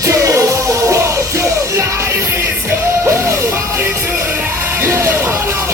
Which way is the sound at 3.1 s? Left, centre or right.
Right.